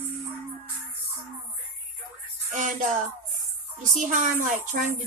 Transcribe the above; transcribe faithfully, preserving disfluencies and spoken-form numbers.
And, uh, you see how I'm, like, trying to